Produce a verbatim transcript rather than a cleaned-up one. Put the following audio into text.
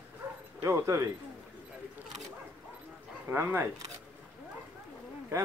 Jó, tövig. Nem megy?